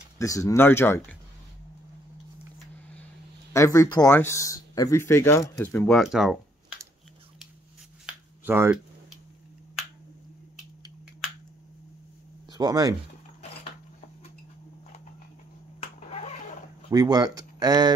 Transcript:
This is no joke. Every price, every figure has been worked out. So, that's what I mean. We worked